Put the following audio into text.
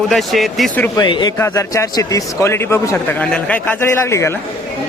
1430 रुपये, 1430. क्वालिटी बघू शकता कांद्याला. काय काजळी लागली का?